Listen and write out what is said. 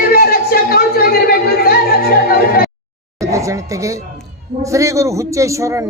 ರಕ್ಷಾ ಕವಚವಾಗಿರ್ಬೇಕು sir, ರಕ್ಷಾ ಕವಚ. ಜನತೆಗೆ ಶ್ರೀ ಗುರು ಹುಚ್ಚೇಶ್ವರ.